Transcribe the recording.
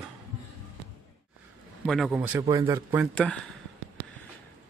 Bueno, como se pueden dar cuenta,